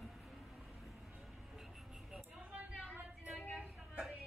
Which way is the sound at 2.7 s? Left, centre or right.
Right.